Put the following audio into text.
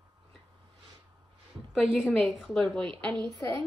But you can make literally anything.